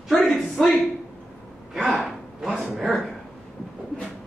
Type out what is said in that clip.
Try to get to sleep. God bless America.